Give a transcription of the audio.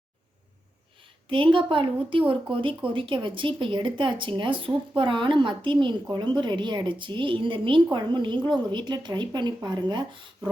தேங்காய் பால் ஊற்றி ஒரு கொதி கொதிக்க வச்சு இப்போ எடுத்தாச்சுங்க. சூப்பரான மத்தி மீன் குழம்பு ரெடி ஆகிடுச்சு. இந்த மீன் குழம்பு நீங்களும் உங்கள் வீட்டில் ட்ரை பண்ணி பாருங்கள்.